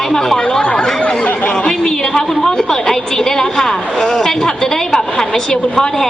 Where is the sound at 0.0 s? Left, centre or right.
Centre.